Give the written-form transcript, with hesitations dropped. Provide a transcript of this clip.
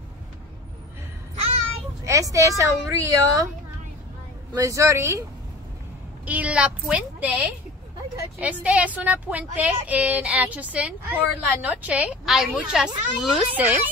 Este es el río Missouri. Y la puente. Este es una puente en Atchison. Por la noche hay muchas luces.